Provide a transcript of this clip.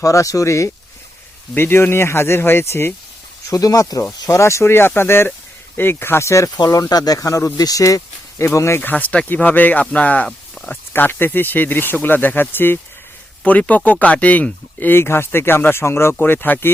সরাসরি ভিডিও নিয়ে হাজির হয়েছি শুধুমাত্র সরাসরি আপনাদের এই ঘাসের ফলনটা দেখানোর উদ্দেশ্যে এবং এই ঘাসটা কিভাবে আপনার কাটতেছি সেই দৃশ্যগুলো দেখাচ্ছি। পরিপক্ক কাটিং এই ঘাস থেকে আমরা সংগ্রহ করে থাকি।